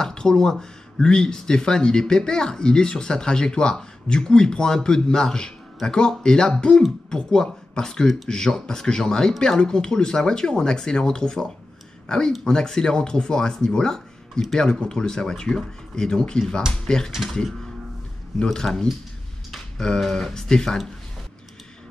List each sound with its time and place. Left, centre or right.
0.0 s speech: centre
17.1 s speech: centre
18.4 s speech: centre